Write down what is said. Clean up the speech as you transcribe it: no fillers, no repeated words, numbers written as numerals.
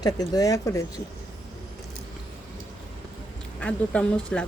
তাকে দয়া করেছি। আর দুটা মশলা।